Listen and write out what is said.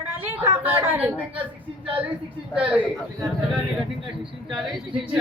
కాపాడాలి. కఠినంగా శిక్షించాలి, శిక్షించాలి. కఠినంగా శిక్షించాలి.